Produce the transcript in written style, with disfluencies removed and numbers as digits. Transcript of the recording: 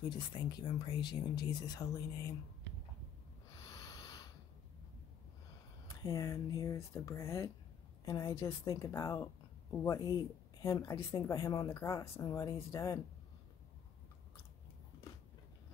We just thank you and praise you in Jesus' holy name. And here's the bread. And I just think about I just think about him on the cross and what he's done.